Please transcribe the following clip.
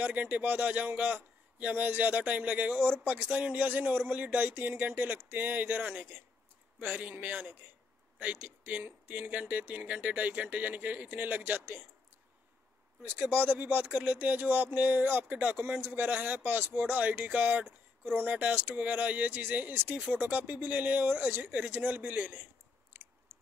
4 घंटे बाद आ जाऊंगा या मैं ज़्यादा टाइम लगेगा। और पाकिस्तान इंडिया से नॉर्मली 2.5-3 घंटे लगते हैं इधर आने के, बहरीन में आने के 2.5-3 घंटे, 3 घंटे, 2.5 घंटे, यानी कि इतने लग जाते हैं। इसके बाद अभी बात कर लेते हैं जो आपने आपके डॉक्यूमेंट्स वगैरह हैं, passport, ID card, corona test वगैरह, ये चीज़ें, इसकी फ़ोटोकॉपी भी ले लें और ओरिजिनल भी ले लें।